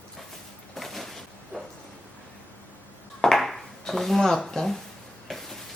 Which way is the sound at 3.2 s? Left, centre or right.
Centre.